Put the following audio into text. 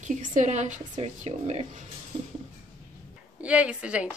O que que o senhor acha, Sr. Kilmer? E é isso, gente.